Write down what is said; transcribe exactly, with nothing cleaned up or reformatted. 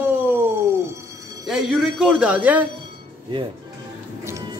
Yeah, you record that, yeah? Yeah.